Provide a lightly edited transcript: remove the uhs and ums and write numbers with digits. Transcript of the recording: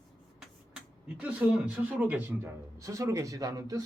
이 뜻은 스스로 계신 자예요. 스스로 계시다는 뜻.